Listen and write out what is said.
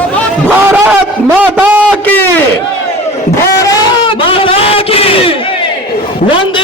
Bharat Mata Ki, Bharat Mata Ki, Vande.